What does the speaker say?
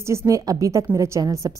जिसने अभी तक मेरा चैनल।